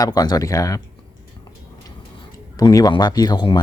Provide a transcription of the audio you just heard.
ไปก่อนสวัสดีครับ พรุ่งนี้หวังว่าพี่เขาคงมา